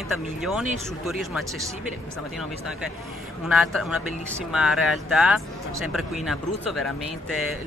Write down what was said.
Milioni sul turismo accessibile. Questa mattina ho visto anche una bellissima realtà, sempre qui in Abruzzo, veramente.